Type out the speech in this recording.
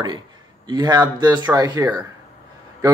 You have this right here. Go